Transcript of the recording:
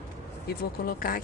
E vou colocar